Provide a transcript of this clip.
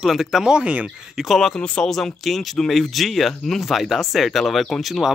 Planta que tá morrendo e coloca no solzão quente do meio-dia, não vai dar certo, ela vai continuar.